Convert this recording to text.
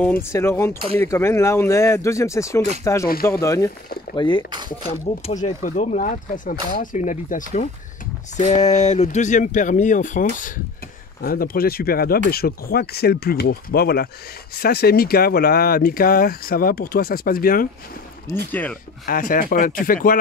C'est Laurent de 3000 Ecomen. Là, on est deuxième session de stage en Dordogne. Vous voyez, on fait un beau projet Ecodome là, très sympa. C'est une habitation. C'est le deuxième permis en France, hein, d'un projet Super Adobe et je crois que c'est le plus gros. Bon, voilà. Ça, c'est Mika. Voilà. Mika, ça va pour toi? Ça se passe bien? Nickel. Ah, ça a l'air pas mal. Tu fais quoi là?